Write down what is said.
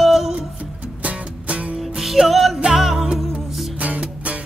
Your lungs.